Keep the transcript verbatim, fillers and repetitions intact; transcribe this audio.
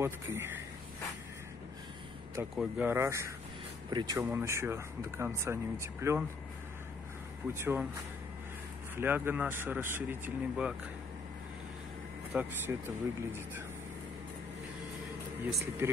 Такой гараж, причем он еще до конца не утеплен путем. Фляга наша, расширительный бак. Так все это выглядит. Если